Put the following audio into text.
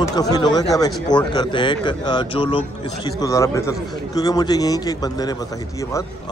का फील होगा कि आप एक्सपोर्ट करते हैं जो लोग इस चीज़ को ज़्यादा बेहतर, क्योंकि मुझे यहीं के एक बंदे ने बताई थी ये बात।